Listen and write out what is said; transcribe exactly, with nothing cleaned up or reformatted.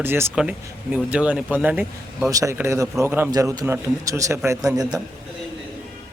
చేసుకోండి, మీ ఉద్యోగాన్ని పొందండి. బహుశా ఇక్కడ ఏదో ప్రోగ్రామ్ జరుగుతున్నట్టుంది, చూసే ప్రయత్నం చేద్దాం.